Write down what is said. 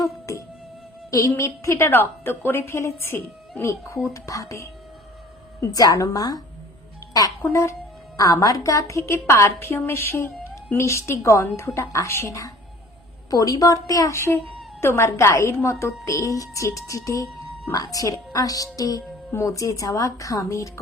সত্যি এই মিথ্যেটা রপ্ত করে ফেলেছি নিখুঁত ভাবে। জানো মা, এখন আর আমার গা থেকে পারফিউমের সেই মিষ্টি গন্ধটা আসে না, পরিবর্তে আসে তোমার গায়ের মতো তেল চিটচিটে মাছের আষ্টে মজে যাওয়া ঘামের।